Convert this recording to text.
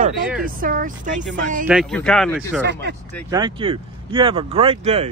Thank you, sir. Stay safe. Thank you kindly, sir. Thank you so much. Take care. Thank you. You have a great day.